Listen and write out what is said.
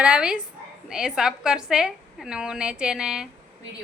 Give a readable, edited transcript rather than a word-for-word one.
ચડાવીશ, એ સાફ કરશે અને હું નીચેને.